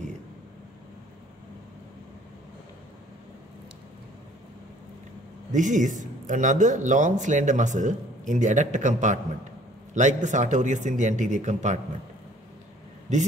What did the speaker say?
This is another long slender muscle in the adductor compartment, like the sartorius in the anterior compartment. This